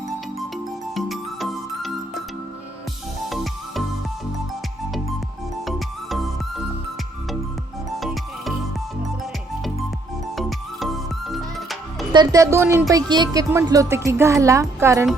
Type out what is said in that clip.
तर त्या दोन्हींपैकी एक एक म्हटलं होतं की घाला, कारण.